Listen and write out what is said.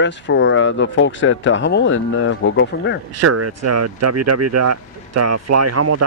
For the folks at Hummel, and we'll go from there. Sure, it's www.flyhummel.